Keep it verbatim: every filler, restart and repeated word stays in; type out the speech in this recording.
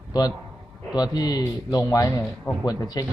ตัวตัวที่ลงไว้เนี่ยก็ควรจะเช็ค